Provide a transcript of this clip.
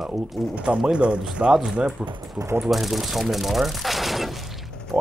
O tamanho dos dados, né, por conta da resolução menor.